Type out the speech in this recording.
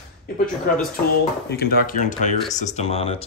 You put your crevice tool, you can dock your entire system on it.